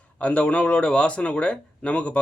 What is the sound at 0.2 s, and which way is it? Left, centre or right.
Speech, left.